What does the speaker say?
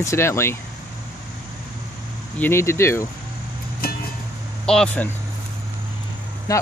Incidentally, you need to do often. Not